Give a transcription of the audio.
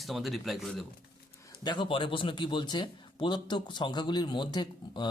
তোমাদের রিপ্লাই করে দেবো। দেখো পরের প্রশ্ন কি বলছে, প্রদত্ত সংখ্যাগুলির মধ্যে